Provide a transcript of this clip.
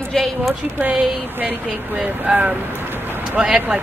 Jay, won't you play patty cake with, or act like